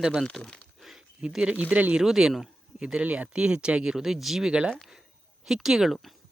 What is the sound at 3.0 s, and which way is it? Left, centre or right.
Speech, right.